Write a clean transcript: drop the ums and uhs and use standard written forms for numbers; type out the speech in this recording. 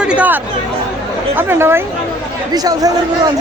কার? আপনার না ভাই? বিশাল সাইজের গরু।